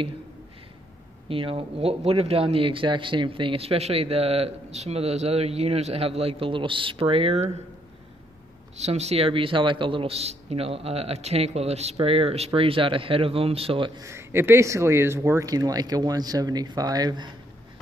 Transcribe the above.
You know, would have done the exact same thing, especially some of those other units that have like the little sprayer. Some CRBs have like a little, you know, a tank with a sprayer. It sprays out ahead of them, so it basically is working like a 175.